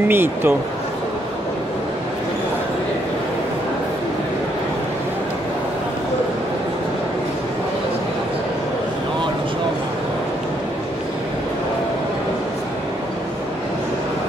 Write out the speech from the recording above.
Mito. No, lo so, ma.